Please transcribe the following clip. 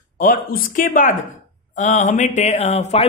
और उसके बाद हमें 5।